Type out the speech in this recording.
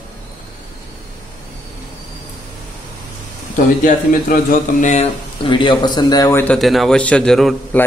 તો વિદ્યાર્થી મિત્રો, જો તમને વિડીયો પસંદ આવ્યો હોય તો તેને અવશ્ય જરૂર.